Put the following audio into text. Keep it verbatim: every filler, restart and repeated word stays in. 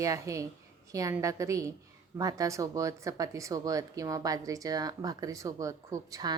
आहे. ही अंडा करी भातासोबत, चपातीसोबत किंवा बाजरीच्या भाकरीसोबत खूप छान.